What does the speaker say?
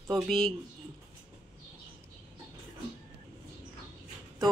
Tubig.